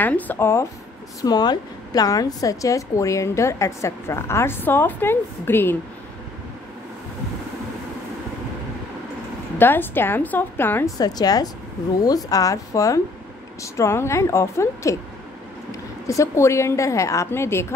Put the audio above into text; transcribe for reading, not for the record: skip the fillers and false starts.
Stems of small plants such as coriander etcetera are soft and green. The stems of plants such as rose are firm, strong and often thick. जैसे coriander है, आपने देखा।